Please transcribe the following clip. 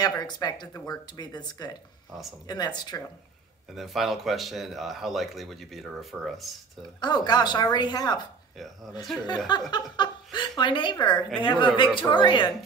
Never expected the work to be this good. Awesome. And that's true. And then final question, how likely would you be to refer us to? Oh gosh, I already have. Yeah, oh, that's true, yeah. My neighbor, they have a Victorian.